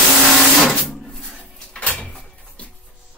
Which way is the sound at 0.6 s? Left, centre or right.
Centre.